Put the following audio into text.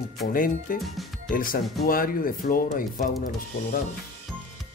Imponente el santuario de flora y fauna Los Colorados.